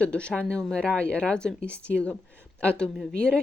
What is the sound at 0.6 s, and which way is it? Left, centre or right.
Speech, centre.